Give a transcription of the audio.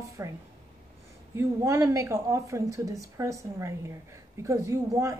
Offering. You want to make an offering to this person right here because you want